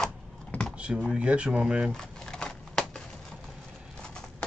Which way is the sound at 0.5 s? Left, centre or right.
Centre.